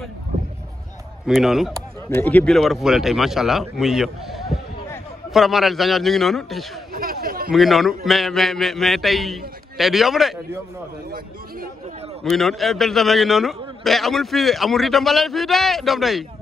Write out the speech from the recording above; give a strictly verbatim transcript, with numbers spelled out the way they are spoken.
Mu ngi noonu, mais équipe bi la war a football tey, macha Allah, muy Faramareen Junior. Ñu ngi noonu tey, mu ngi noonu, mais mais mais mais tey tey du yomb de. Mu ngi noonu, Benjamin ngi noonu, mais amul fii, amul ritam bale fii de, doom day.